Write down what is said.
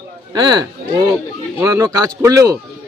হ্যাঁ, ও অন্যান্য কাজ করলেও।